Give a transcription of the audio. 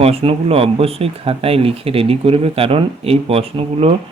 প্রশ্নগুলো অবশ্যই খাতায় লিখে রেডি করবে, কারণ এই প্রশ্নগুলো।